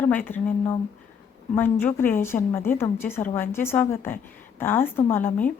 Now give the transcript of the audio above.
मैत्रिणींनो, मंजू क्रिएशनमध्ये तुमचे सर्वांचे स्वागत आहे. तर आज तुम्हाला मी